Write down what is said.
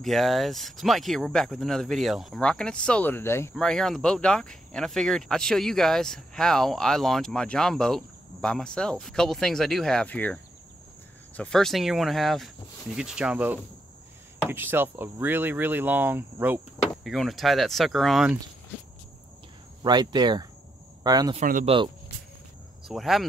Guys, it's Mike here. We're back with another video. I'm rocking it solo today. I'm right here on the boat dock, and I figured I'd show you guys how I launch my Johnboat by myself. A couple things I do have here. So first thing you want to have when you get your Johnboat, get yourself a really, really long rope. You're going to tie that sucker on right there, right on the front of the boat. So what happens